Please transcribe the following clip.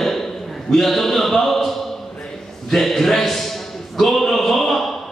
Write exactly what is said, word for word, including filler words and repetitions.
We are talking about the grace. God of all.